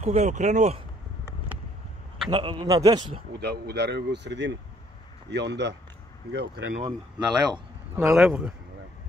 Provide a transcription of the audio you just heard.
Koga je okrenuo? Na desno? Udario ga u sredinu. I onda ga je okrenuo na levo. Na levo ga.